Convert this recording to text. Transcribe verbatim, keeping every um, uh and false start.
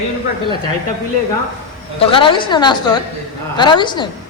પેલા ચાયતા પી લે કા. તો કરાવીશ ને નાસ્તો? કરાવીશ ને?